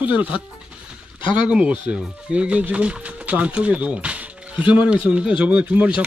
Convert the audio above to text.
포대를 다 갉아먹었어요. 이게 지금 저 안쪽에도 두세 마리가 있었는데 저번에 두 마리.